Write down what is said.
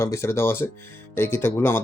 বিস্তারিত দেওয়া আছে। এই কিতাবগুলো আমাদের।